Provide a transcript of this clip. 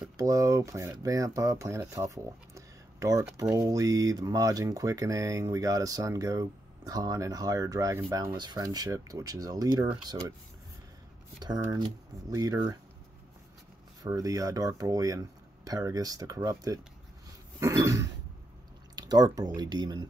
Blow, Planet Vampa, Planet Tuffle. Dark Broly, the Majin Quickening. We got a Son Gohan and Higher Dragon Boundless Friendship, which is a leader, so it turn leader for the Dark Broly and Paragus the Corrupted. Dark Broly Demon.